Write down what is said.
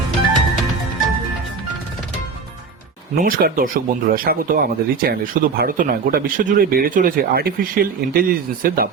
নমস্কার দর্শক বন্ধুরা, স্বাগত আমাদের এই চ্যানেলে। শুধু ভারত নয়, গোটা বিশ্ব জুড়ে বেড়ে চলেছে আর্টিফিশিয়াল ইন্টেলিজেন্সের।